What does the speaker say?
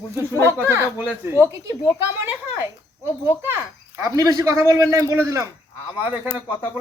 বুঝে শুনে এই কথাটা বলেছে। ওকে কি বোকা মনে হয়? ও বোকা? আপনি বেশি কথা বলবেন না, আমি বলে দিলাম। আমার এখানে কথা।